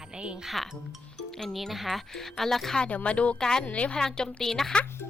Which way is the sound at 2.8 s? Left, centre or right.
Left.